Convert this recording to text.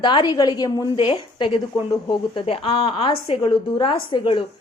ದಾರಿಗಳಿಗೆ ಮುಂದೆ ತೆಗೆದುಕೊಂಡು ಹೋಗುತ್ತದೆ. ಆ ಆಸೆಗಳು, ದುರಾಸೆಗಳು.